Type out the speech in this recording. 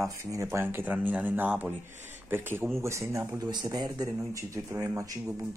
A finire poi anche tra Milan e Napoli, perché comunque se il Napoli dovesse perdere noi ci ritroveremmo a 5 punti.